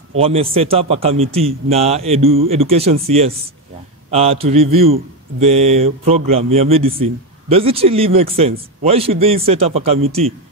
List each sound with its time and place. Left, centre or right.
0.2 s a man's voice: centre